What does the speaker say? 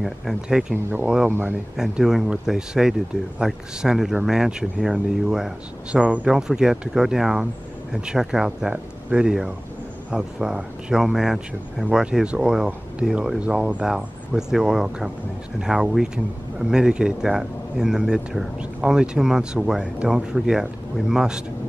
It and taking the oil money and doing what they say to do, like Senator Manchin here in the U.S. So don't forget to go down and check out that video of Joe Manchin and what his oil deal is all about with the oil companies and how we can mitigate that in the midterms. Only 2 months away. Don't forget, we must